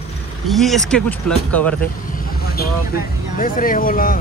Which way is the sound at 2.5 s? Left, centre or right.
Left.